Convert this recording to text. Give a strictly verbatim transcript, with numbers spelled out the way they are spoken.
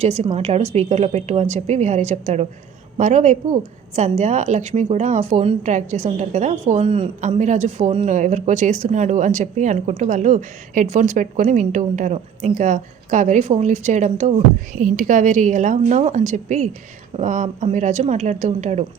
చేసి మాట్లాడు, స్పీకర్లో పెట్టు అని చెప్పి విహారీ చెప్తాడు. మరోవైపు సంధ్య, లక్ష్మి కూడా ఫోన్ ట్రాక్ చేసి ఉంటారు కదా, ఫోన్ అమ్మిరాజు ఫోన్ ఎవరికో చేస్తున్నాడు అని చెప్పి అనుకుంటూ వాళ్ళు హెడ్ ఫోన్స్ పెట్టుకొని వింటూ ఉంటారు. ఇంకా కావేరి ఫోన్ లిఫ్ట్ చేయడంతో ఏంటి కావేరి ఎలా ఉన్నావు అని చెప్పి అమ్మిరాజు మాట్లాడుతూ ఉంటాడు.